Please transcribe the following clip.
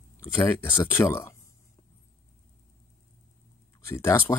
Okay? It's a killer. See, that's what